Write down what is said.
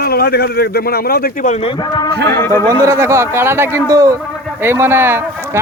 লড়াই দেখা মানে আমরাও দেখতে পারিনি। তো বন্ধুরা দেখো, কাড়াটা কিন্তু এই মানে।